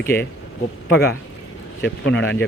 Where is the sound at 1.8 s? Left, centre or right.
Left.